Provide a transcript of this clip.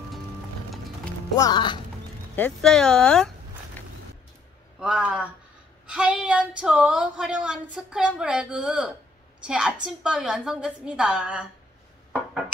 와, 됐어요. 와, 한련초 활용한 스크램블 에그 제 아침밥이 완성됐습니다.